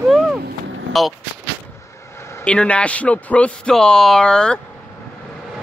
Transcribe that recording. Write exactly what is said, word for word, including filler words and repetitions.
Oh, International Pro Star.